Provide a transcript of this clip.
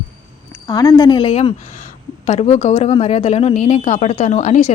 ఆనంద నిలయం పరువు గౌరవ మర్యాదలను నేనే కాపాడుతాను అని.